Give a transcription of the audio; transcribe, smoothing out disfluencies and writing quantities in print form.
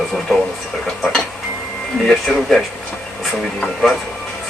Згуртованості Прикарпаття. І я щиро вдячний за самовіддану працю.